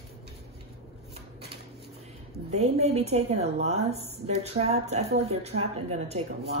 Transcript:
They may be taking a loss. They're trapped. I feel like they're trapped and going to take a loss.